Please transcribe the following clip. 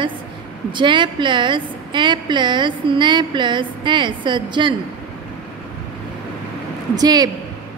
जय प्लस ए प्लस न प्लस ए, सज्जन। जेब।